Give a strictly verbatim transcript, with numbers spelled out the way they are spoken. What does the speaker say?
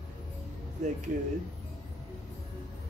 Is that good?